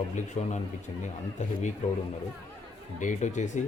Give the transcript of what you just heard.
Public షోని అనిపించింది, అంత హెవీ క్రౌడ్ ఉన్నారు. డేట్ వచ్చేసి.